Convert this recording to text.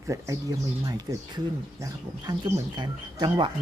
เกิดไอเดียใหม่ ๆ เกิดขึ้นนะครับผมท่านก็เหมือนกันจังหวะ